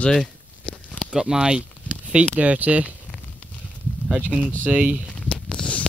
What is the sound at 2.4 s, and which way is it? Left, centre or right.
Speech, right.